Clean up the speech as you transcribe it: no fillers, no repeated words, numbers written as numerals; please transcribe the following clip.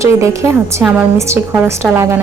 দেখে হচ্ছে আমার মিস্ত্রি খরচটা লাগানো।